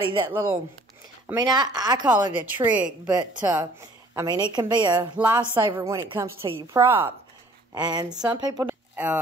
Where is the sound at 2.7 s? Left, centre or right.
Centre.